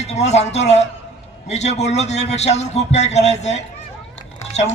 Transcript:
तुम्हाला सांगतो ना, मी जे बोललो त्याच्यापेक्षा अजून खूप काही करायचं आहे. 100.